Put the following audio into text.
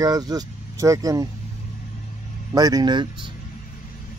Guys, just checking mating newts.